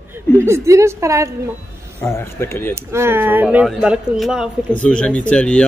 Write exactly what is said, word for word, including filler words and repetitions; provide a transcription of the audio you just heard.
ما شديناش قرعه الماء. آه أختك عليا. آه بارك الله فيك. زوجه مثاليه.